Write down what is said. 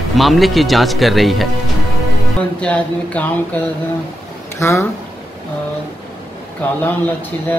मामले की जांच कर रही है। पंचायत में काम कर रहे हैं। हाँ। और कॉलम ला छिला।